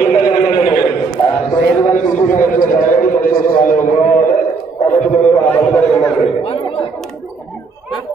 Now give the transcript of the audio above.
కాబట్టి మీరు ఆ బండి దగ్గర ఉండండి.